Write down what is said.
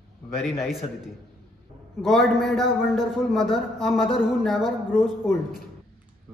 Very nice, Aditi. God made a wonderful mother, a mother who never grows old.